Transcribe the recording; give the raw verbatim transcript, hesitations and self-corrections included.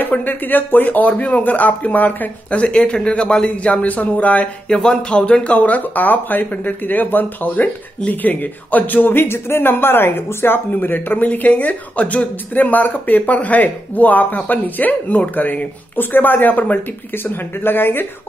Hundred की जगह कोई और भी अगर आपके मार्क है, जैसे एट हंड्रेड का मान लीजिए एग्जामिनेशन हो रहा है या वन थाउजेंड का हो रहा है, तो आप फाइव हंड्रेड की जगह वन थाउजेंड लिखेंगे और जो भी जितने नंबर आएंगे उसे आप न्यूमरेटर में लिखेंगे और जो जितने मार्क का पेपर है वो आप यहाँ पर नीचे नोट करेंगे। उसके बाद यहाँ पर मल्टीप्लीकेशन हंड्रेड लगाएंगे।